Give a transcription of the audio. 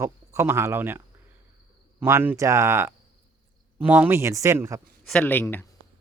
เข้ามาหาเราเนี่ย มันจะ มองไม่เห็นเส้นครับ เส้นเล็งเนี่ย